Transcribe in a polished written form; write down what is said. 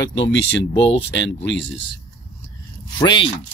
No missing bolts and greases. Frame.